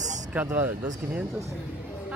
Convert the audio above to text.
¿Cuánto va? ¿2500?